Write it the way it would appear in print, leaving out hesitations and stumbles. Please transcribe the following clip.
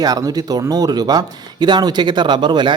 690 രൂപ. ഇതാണ് ഉച്ചയ്ക്കത്തെ റബ്ബർ വില.